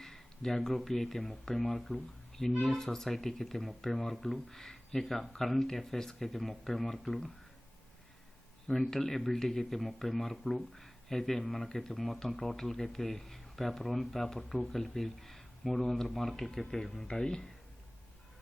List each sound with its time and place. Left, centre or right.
0.0 s a sound: centre
0.8 s speech: centre
8.6 s speech: centre